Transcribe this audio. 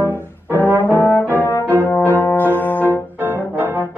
(no speech)